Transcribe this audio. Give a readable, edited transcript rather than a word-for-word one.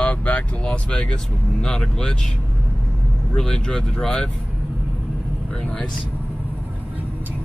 Back to Las Vegas with not a glitch. Really enjoyed the drive. Very nice.